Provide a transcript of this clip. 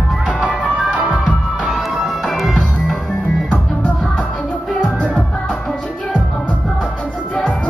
And real hot and you're feeling my vibe. Won't you get on the floor and just dance?